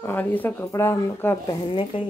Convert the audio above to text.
और ये सब कपड़ा हम लोग का पहनने का ही।